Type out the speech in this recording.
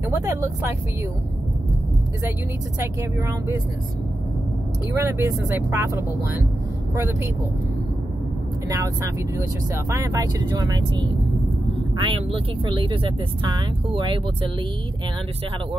And what that looks like for you is that you need to take care of your own business. You run a business, a profitable one, for the people. And now it's time for you to do it yourself. I invite you to join my team. I am looking for leaders at this time who are able to lead and understand how to